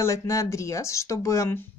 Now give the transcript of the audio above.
Делать надрез, чтобы